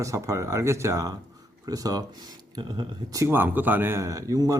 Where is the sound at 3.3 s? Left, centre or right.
Right.